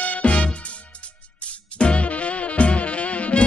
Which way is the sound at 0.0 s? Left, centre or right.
Left.